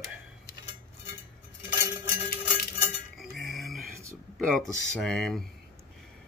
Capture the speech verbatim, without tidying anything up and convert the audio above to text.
And it's about the same.